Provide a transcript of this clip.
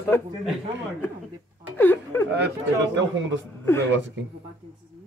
Ah, perdeu até o rumo do negócio aqui.